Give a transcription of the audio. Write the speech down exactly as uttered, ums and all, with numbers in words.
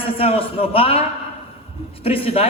Цього снопа. Присідай.